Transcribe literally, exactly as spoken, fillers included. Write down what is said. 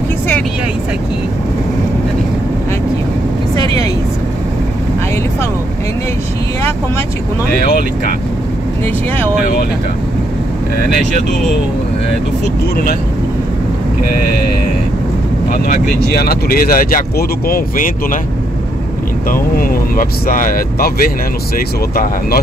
O que seria isso aqui? Cadê? Aqui, ó. O que seria isso? Aí ele falou, energia, como é tipo o nome? Eólica. Energia eólica. Eólica. É energia do, é, do futuro, né? É, para não agredir a natureza, é de acordo com o vento, né? Então não vai precisar, é, talvez, né? Não sei se eu vou estar. Nós